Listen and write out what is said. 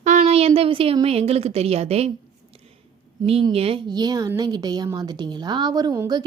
ஆனால் எந்த விஷயமுமே எங்களுக்கு தெரியாதே. நீங்கள் ஏன் அண்ணன்கிட்ட ஏமாந்துட்டீங்களா? அவர் உங்கள்